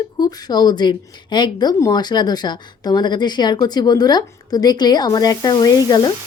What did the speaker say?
খুব সহজে একদম মশলা ধোসা তোমাদের কাছে শেয়ার করছি বন্ধুরা। তো দেখলে আমার একটা হয়েই গেল।